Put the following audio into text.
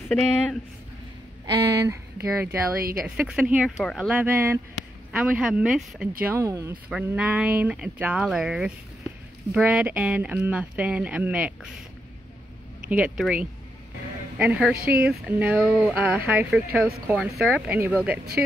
Accidents. And Ghirardelli, you get 6 in here for 11. And we have Miss Jones for $9. Bread and muffin mix. You get 3. And Hershey's no high fructose corn syrup, and you will get 2.